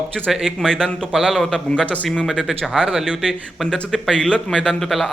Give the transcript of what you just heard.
टॉपचीच आहे. एक मैदान तो पळाला होता भुंगाच्या सीमेमध्ये, त्याची हार झाली होती, पण त्याचं ते पहिलंच मैदान तो त्याला.